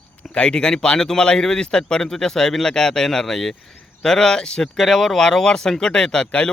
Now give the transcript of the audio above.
काही ठिकाणी पानं तुम्हाला हिरवे दिसतात, परंतु त्या सोयाबीनला काय आता येणार नाही आहे. तर शेतकऱ्यावर वारंवार संकट येतात. काही लोक.